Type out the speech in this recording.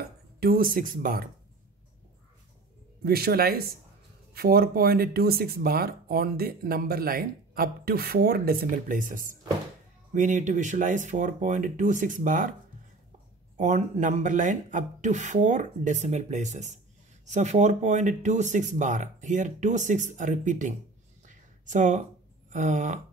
26 bar. Visualize 4.26 bar on the number line up to 4 decimal places. We need to visualize 4.26 bar on number line up to 4 decimal places. So 4.26 bar, here 26 repeating. So